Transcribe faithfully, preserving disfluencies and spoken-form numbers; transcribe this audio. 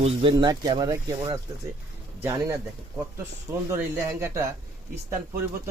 বুঝবেন না ক্যামেরা কেমন আসতেছে জানি না। দেখেন কত সুন্দর এই লেহেঙ্গাটা, স্থান পরিবর্তন।